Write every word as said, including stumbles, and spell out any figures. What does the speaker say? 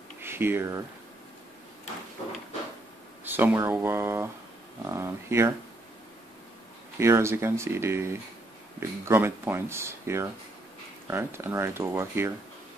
Here, somewhere over um, here, here as you can see the, the grommet points here, right, and right over here.